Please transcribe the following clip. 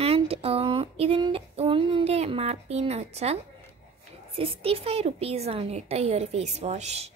And ഇതിന്റെ ഒന്നിന്റെ MRP എന്ന് വെച്ചാൽ 65 റുപ്പീസാണ് കേട്ടോ ഈ ഒരു ഫേസ് വാഷ്.